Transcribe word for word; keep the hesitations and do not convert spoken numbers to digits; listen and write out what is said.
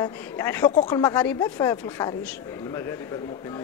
يعني حقوق المغاربة في الخارج. المغاربة المقيمين.